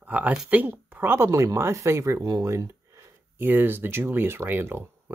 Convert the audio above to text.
I think probably my favorite one is the Julius Randle.